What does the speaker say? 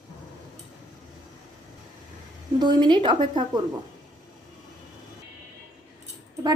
2 minute অপেক্ষা করব। এবার